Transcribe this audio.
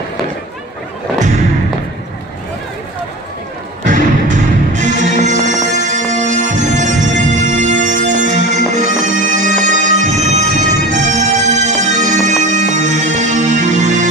(no speech)